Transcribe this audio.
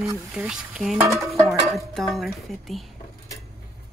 And they're scanning for $1.50.